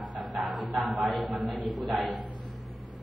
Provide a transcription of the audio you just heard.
ต่างๆที่ตั้งไว้มันไม่มีผู้ใด